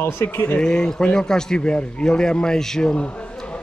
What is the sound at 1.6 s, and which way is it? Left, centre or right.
A man's voice, left.